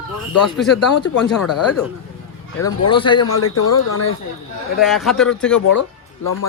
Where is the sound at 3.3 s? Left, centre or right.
Left.